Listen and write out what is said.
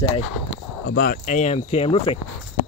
Say about AMPM Roofing.